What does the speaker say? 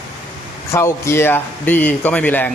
เข้าเกียร์ D ก็ไม่มีแรง